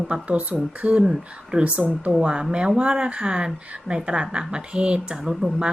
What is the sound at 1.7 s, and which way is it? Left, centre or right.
Speech, right.